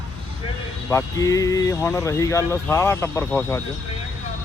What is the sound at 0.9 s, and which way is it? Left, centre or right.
Speech, centre.